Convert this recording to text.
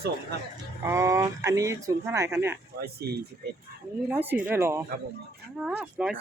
สมครับ อ๋อ อันนี้สูงเท่าไหร่คะเนี่ย 141 104ด้วยเหรอ ครับผม ร้อย